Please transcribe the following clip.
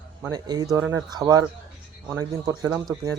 মানে এই ধরনের খাবার অনেকদিন পর খেলাম তো পেঁয়াজ।